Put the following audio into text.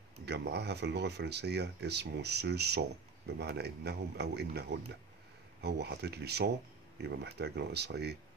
جمعها في اللغة الفرنسية اسمه ce sont، بمعنى إنهم أو إنهن. هو حاطط لي sont، يبقى محتاج ناقصها إيه؟